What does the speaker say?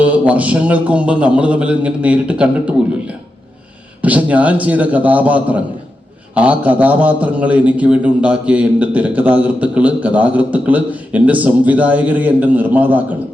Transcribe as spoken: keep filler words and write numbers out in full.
വർഷങ്ങൾക്ക് മുമ്പ് നമ്മൾ തമ്മിൽ ഇങ്ങനെ നേരിട്ട് കണ്ടിട്ട് പോലുമില്ല. പക്ഷെ ഞാൻ ചെയ്ത കഥാപാത്രങ്ങൾ, ആ കഥാപാത്രങ്ങൾ എനിക്ക് വേണ്ടി ഉണ്ടാക്കിയ എന്റെ തിരക്കഥാകൃത്തുക്കൾ, കഥാകൃത്തുക്കൾ, എന്റെ സംവിധായകർ, എന്റെ നിർമ്മാതാക്കൾ.